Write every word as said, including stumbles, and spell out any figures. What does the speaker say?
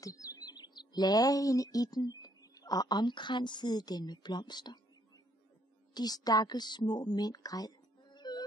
Lagde hende i den og omkransede den med blomster. De stakkels små mænd græd.